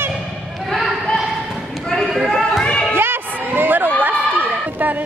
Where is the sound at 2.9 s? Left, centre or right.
Right.